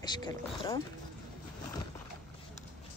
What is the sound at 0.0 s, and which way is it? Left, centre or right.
Speech, centre.